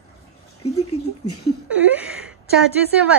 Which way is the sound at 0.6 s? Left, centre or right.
Left.